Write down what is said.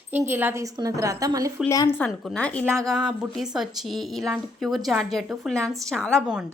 ఇంక ఇలా తీసుకున్న తర్వాత మళ్ళీ ఫుల్ హ్యాండ్స్ అనుకున్నా. ఇలాగా బుటీస్ వచ్చి ఇలాంటి pure georgette full hands చాలా బాగుంటుంది.